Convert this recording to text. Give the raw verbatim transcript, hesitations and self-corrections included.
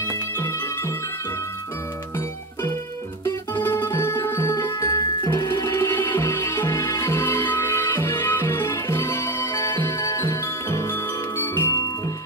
(no speech)